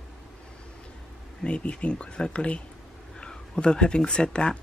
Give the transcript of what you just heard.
maybe think was ugly. Although having said that,